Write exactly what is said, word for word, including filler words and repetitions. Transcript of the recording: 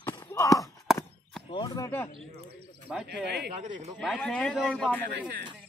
Shot बेटे भाई छह जाके देख लो भाई, छह ग्राउंड पार लग रही।